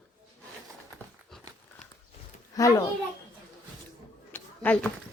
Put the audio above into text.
હાલો હાલ.